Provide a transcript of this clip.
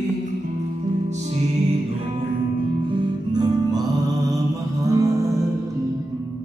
Sino nagmamahal?